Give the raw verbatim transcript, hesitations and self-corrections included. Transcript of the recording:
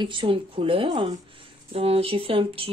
Sélection de couleurs. J'ai fait un petit